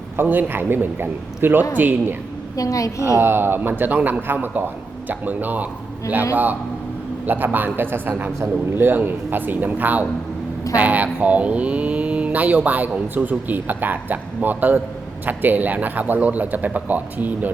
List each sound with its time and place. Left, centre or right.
0.2 s a man's voice: right
2.6 s a woman's voice: left
3.2 s speech: right